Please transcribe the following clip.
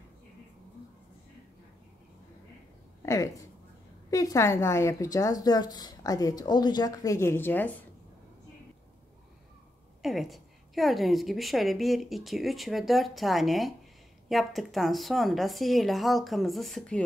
Evet. Bir tane daha yapacağız. 4 adet olacak ve geleceğiz. Evet. Gördüğünüz gibi şöyle 1, 2, 3 ve 4 tane yaptıktan sonra sihirli halkamızı sıkıyoruz.